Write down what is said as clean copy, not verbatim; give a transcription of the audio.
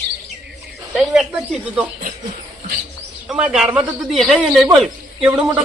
તઈ વાત નથી તું તો અમારા ઘરમાં તો તું દેખાય નહીં, બોલ, એવડો મોટો.